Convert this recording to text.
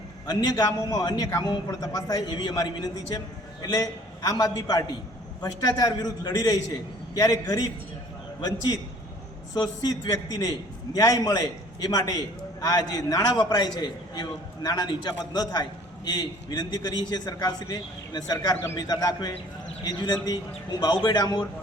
અન્ય ગામોમાં, અન્ય કામોમાં પણ તપાસ થાય એવી અમારી વિનંતી છે. એટલે આમ આદમી પાર્ટી ભ્રષ્ટાચાર વિરુદ્ધ લડી રહી છે ત્યારે ગરીબ, વંચિત, શોષિત વ્યક્તિને ન્યાય મળે એ માટે આ જે નાણાં વપરાય છે એ નાણાંની ઉચાપત ન થાય એ વિનંતી કરીએ છીએ સરકારશ્રીને અને સરકાર ગંભીરતા દાખવે એ જ વિનંતી. હું બાબુભાઈ ડામોર.